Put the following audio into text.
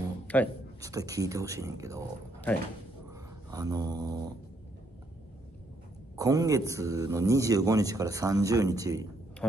はい。ちょっと聞いてほしいねんけど、はい。今月の25日から30日。